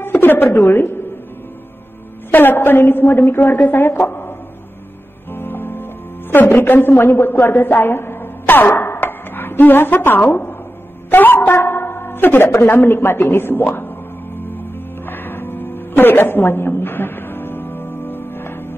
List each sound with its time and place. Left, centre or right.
0.0 s speech: left
2.3 s a woman's voice: left
5.3 s music: left
6.3 s a woman's voice: left
14.5 s music: left